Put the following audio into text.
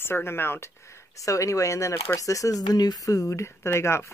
Certain amount. So anyway, and then of course this is the new food that I got.